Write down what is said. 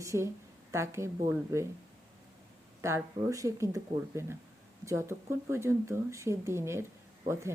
এসে তাকে বলবে, তারপরও সে কিন্তু করবে না যতক্ষণ পর্যন্ত সে দ্বীনের পথে।